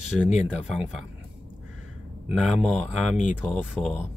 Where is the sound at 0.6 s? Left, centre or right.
Centre.